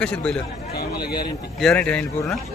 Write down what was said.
कशी आहेत बैल? कामाला गॅरंटी. गॅरंटी राहील पूर्ण.